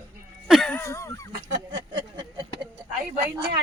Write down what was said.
ताई बहीण.